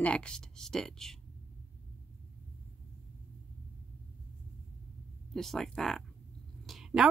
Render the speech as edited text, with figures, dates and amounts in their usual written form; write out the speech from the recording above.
Next stitch. Just like that. Now